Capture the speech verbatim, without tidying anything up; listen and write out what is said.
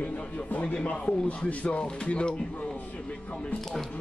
Let me get my foolishness off, you know.